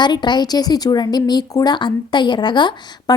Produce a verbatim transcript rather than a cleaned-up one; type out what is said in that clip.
Try చేసి చూడండి, మీకు కూడా అంత ఎర్రగా.